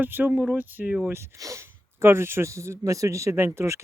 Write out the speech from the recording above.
В цьому році ось кажуть, що на сьогоднішній день трошки.